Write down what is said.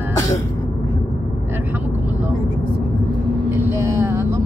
يرحمكم الله. اللهم.